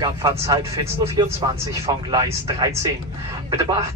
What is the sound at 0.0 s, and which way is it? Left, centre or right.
Speech, centre.